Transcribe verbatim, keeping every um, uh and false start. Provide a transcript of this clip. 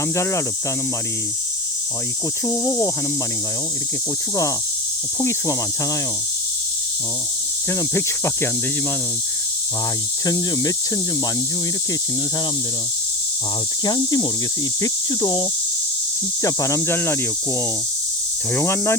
잘 날 없다는 말이 어, 이 고추 보고 하는 말인가요? 이렇게 고추가 포기수가 많잖아요. 어, 저는 백 주밖에 안 되지만은 와, 이천 주, 몇천 주, 만주 이렇게 심는 사람들은 아, 어떻게 하는지 모르겠어요. 이 백주도 진짜 바람 잘 날이 없고 조용한 날.